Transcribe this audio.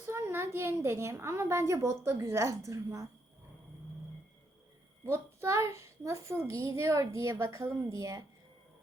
Sonra diğerini deneyeyim ama bence bot da güzel durmaz. Botlar nasıl giyiliyor diye bakalım diye.